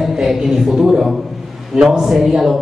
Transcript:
Y mi futuro no sería lo